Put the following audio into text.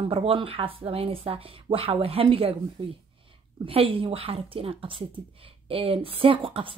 Number one, waxaa samaynaysaa waxa waa hamigaaga muxuu yahay, maxay yihiin waxaa rabtid inaad qabsatid, see ku qabsan.